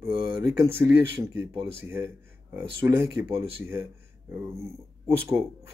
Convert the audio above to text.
Reconciliation की policy है, सुलह की पॉलिसी है, उसको।